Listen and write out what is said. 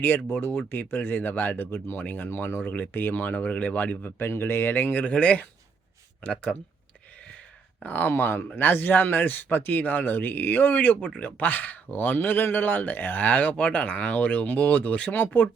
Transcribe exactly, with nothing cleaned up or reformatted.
Dear beautiful peoples in the world, good morning. அன்பானவர்களே, பிரியமானவர்களே, வாலிப பெண்களே, இளைஞர்களே, வணக்கம். ஆமாம், நாஸ்ட்ராடமஸ் பற்றி நான் நிறைய வீடியோ போட்டிருக்கேன்ப்பா. ஒன்று ரெண்டுலாம் இல்லை, ஏகப்பட்ட. நான் ஒரு ஒம்பது வருஷமாக போட்டு.